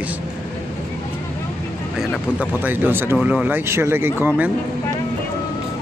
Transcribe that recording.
Ayan, napunta po tayo doon sa dulo. Like, share, like, and comment.